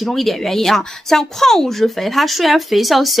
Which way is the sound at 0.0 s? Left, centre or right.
Centre.